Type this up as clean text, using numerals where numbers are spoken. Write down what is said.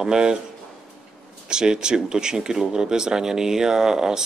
Máme tři útočníky dlouhodobě zraněný a.